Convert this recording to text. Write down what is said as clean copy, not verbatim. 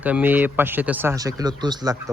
कमी 500 ते 600 किलो तूस लागतं.